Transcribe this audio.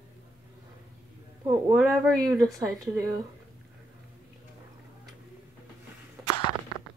But whatever you decide to do.